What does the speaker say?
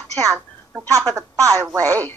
Tan on top of the byway.